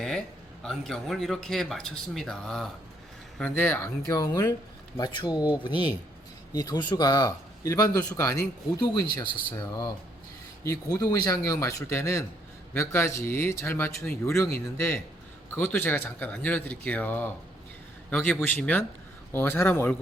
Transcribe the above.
안경을 이렇게 맞췄습니다. 그런데 안경을 맞추고 보니 이 도수가 일반 도수가 아닌 고도근시였었어요. 이 고도근시 안경 맞출 때는 몇 가지 잘 맞추는 요령이 있는데 그것도 제가 잠깐 알려드릴게요. 여기 보시면 사람 얼굴.